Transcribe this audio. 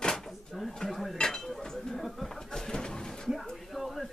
Don't take away the Yeah, so listen.